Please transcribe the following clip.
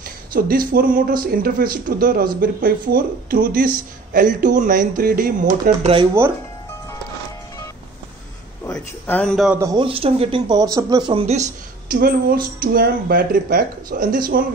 So these four motors interface to the Raspberry Pi 4 through this L293D motor driver. Right, and the whole system getting power supply from this 12 volts 2 amp battery pack. So in this one